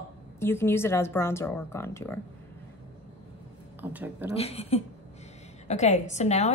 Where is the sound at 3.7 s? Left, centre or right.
Centre.